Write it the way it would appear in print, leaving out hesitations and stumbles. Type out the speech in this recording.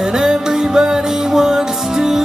And everybody wants to.